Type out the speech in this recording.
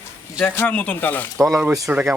দেখার মতন কালার। তলার বৈশিষ্ট্যটা কেমন?